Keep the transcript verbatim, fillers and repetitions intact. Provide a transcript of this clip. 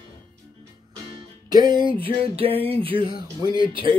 Danger, danger, when you take.